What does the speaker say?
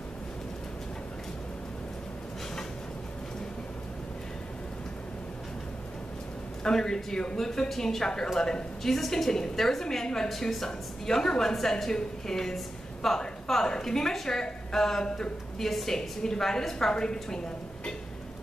I'm going to read it to you. Luke 15, chapter 11. Jesus continued, there was a man who had two sons. The younger one said to his father, "Father, give me my share of the estate." So he divided his property between them.